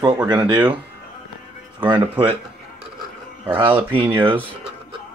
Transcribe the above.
What we're going to do is we're going to put our jalapenos.